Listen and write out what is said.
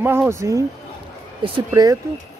Marronzinho, esse preto.